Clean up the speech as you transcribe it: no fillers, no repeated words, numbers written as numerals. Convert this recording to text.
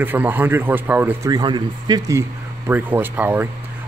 From 100 horsepower to 350 brake horsepower.